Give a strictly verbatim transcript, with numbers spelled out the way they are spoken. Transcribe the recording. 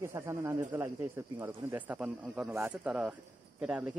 सानो नानीहरूको लागि चाहिँ यस्तो पिङहरू पनि व्यवस्थापन गर्नुभएको छ, तर केटाहरूले।